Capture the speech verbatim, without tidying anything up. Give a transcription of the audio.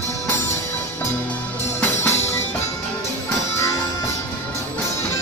(no speech)